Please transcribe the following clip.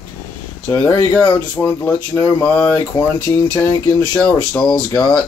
So there you go. Just wanted to let you know my quarantine tank in the shower stalls got